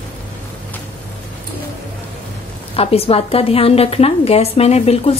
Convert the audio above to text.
आप इस बात का ध्यान रखना, गैस मैंने बिल्कुल